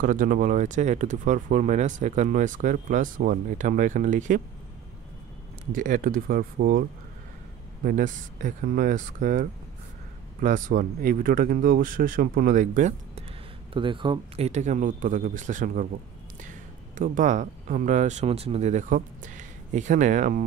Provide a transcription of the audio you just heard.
করার জন্য বলা হয়েছে a to the power 4 minus 51 square plus 1। এটা আমরা এখানে লিখি যে a to the power 4 minus 51 square plus 1। এই ভিডিওটা কিন্তু অবশ্যই সম্পূর্ণ দেখবে। তো দেখো, এইটাকে আমরা উৎপাদকে বিশ্লেষণ করব। তো বা আমরা সমান চিহ্ন দিয়ে দেখো এখানে।